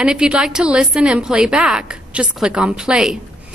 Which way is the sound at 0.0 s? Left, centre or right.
Centre.